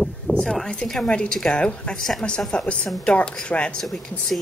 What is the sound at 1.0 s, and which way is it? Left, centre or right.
A woman's voice, centre.